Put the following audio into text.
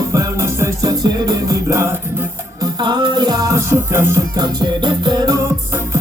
Pełni szczęścia ciebie mi brak. A ja szukam, szukam ciebie w tę noc.